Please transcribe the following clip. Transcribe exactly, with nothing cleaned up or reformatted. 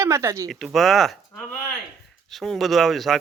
માતાજી. ઈતુભા. હા ભાઈ. શું બધું આવે છે? શાક?